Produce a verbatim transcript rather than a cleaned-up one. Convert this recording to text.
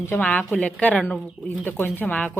కొంచెం ఆకు లెక్క రెండు ఇంత కొంచెం ఆకు.